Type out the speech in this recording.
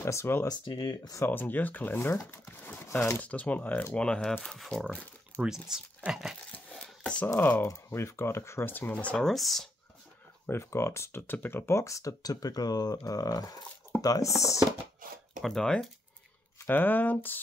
As well as the 1,000 Years calendar. And this one I wanna have for reasons. So, we've got a Cresting Monosaurus. We've got the typical box, the typical dice, or die. And